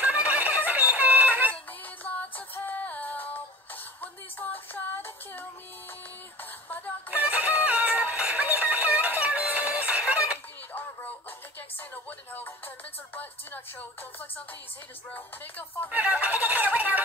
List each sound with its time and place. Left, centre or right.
0.0 s music: centre
1.5 s music: centre
7.1 s chicken: centre
7.6 s music: centre
10.7 s music: left
15.1 s music: left
15.9 s a sound: centre